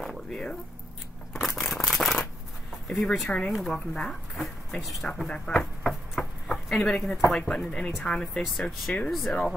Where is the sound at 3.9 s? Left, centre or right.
Centre.